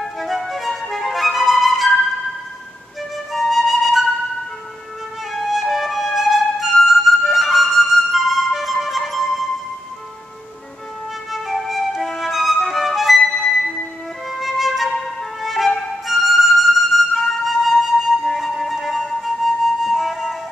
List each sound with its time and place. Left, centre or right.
0.0 s music: centre
3.3 s flute: centre
5.5 s flute: centre
11.3 s music: centre
13.2 s music: centre
14.4 s music: centre
15.4 s flute: centre